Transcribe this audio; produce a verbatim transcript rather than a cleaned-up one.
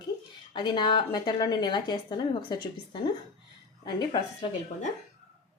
అది నా మెథడ్లో నేను ఎలా చేస్తానో మీకు ఒకసారి చూపిస్తాను అండి. ప్రాసెస్లోకి వెళ్ళిపోదాం.